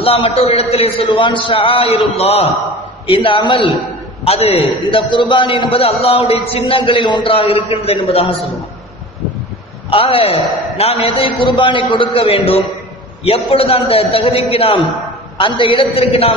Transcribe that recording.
அல்லாஹ் மற்றொரு இடத்திலே சொல்லுவான், ஷஆயிருல்லாஹ், இந்த அமல் அது இந்த குர்பானி என்பது அல்லாஹ்வுடைய சின்னங்களில் ஒன்றாக இருக்கின்றது என்பதாக சொல்லுவான். ஆக நாம் எதை குர்பானி கொடுக்க வேண்டும், எப்பொழுது அந்த தகுதிக்கு நாம் அந்த இடத்திற்கு நாம்